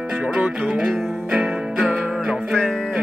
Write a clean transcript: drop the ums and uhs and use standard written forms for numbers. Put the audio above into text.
Sur l'autoroute de l'enfer.